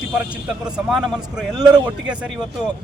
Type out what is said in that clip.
ಪರ ಚಿಂತಕರು, ಸಮಾನ ಮನಸ್ಕರು ಎಲ್ಲರೂ ಒಟ್ಟಿಗೆ ಸೇರಿ ಇವತ್ತು.